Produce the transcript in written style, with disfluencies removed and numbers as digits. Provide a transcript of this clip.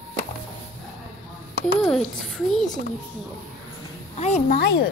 Ooh, it's freezing in here. I admire.